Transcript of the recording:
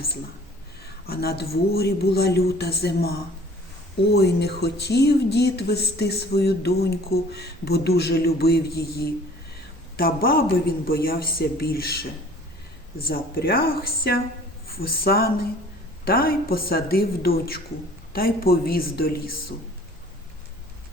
А на дворі була люта зима. Ой, не хотів дід вести свою доньку, бо дуже любив її. Та баби він боявся більше. Запрягся в сани та й посадив дочку, та й повіз до лісу.